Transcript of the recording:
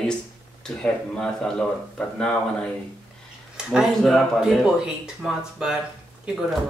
Used to hate math a lot, but now when I moved to the I know upper level, people hate maths, but you gotta.